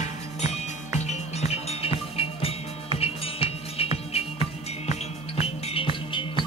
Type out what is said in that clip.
(no speech)